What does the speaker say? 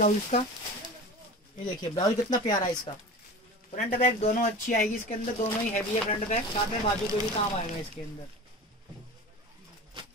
Blouse इसका, ये देखिए ब्लाउज कितना प्यारा है इसका। फ्रंट बैक दोनों अच्छी आएगी इसके अंदर, दोनों ही हैवी है फ्रंट बैक, साथ में बाजू पे भी काम आएगा इसके अंदर।